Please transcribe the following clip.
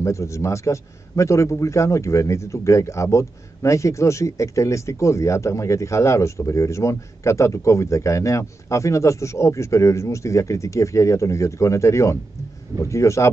Μέτρο της μάσκας, με τον ρεπουμπλικανό κυβερνήτη του Greg Abbott να έχει εκδώσει εκτελεστικό διάταγμα για τη χαλάρωση των περιορισμών κατά του COVID-19, αφήνοντας τους όποιους περιορισμούς στη διακριτική ευχέρεια των ιδιωτικών εταιριών. Ο κ.